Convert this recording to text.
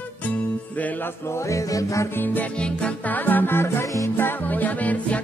De las flores del jardín de mi encantada Margarita, voy a ver si